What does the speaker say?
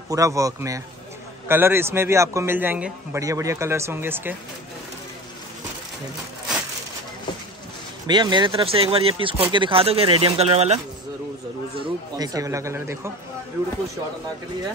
पूरा वर्क में है। कलर इसमें भी आपको मिल जाएंगे, बढ़िया बढ़िया कलर्स होंगे इसके। भैया मेरे तरफ से एक बार ये पीस खोल के दिखा दोगे, रेडियम कलर वाला? जरूर जरूर जरूर। एक ये वाला कलर देखो, ब्यूटीफुल शॉर्ट अनारकली है।